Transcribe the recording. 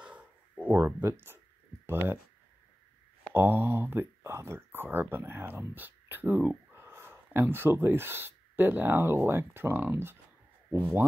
orbits, but all the other carbon atoms too. And so they spit out electrons one.